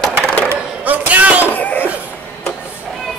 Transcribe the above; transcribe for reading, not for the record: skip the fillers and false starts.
Oh no!